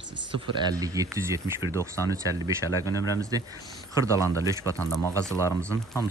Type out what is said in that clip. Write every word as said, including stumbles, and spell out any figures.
sıfır əlli yeddi yüz yetmiş bir doxsan üç əlli beş əlaqə nömrəmizdir. Xırdalanda, Lökbatanda mağazalarımızın hamısı.